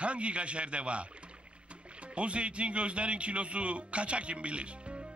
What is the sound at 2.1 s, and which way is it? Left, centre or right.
A man's voice, right.